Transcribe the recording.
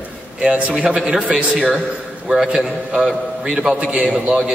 And so we have an interface here where I can read about the game and log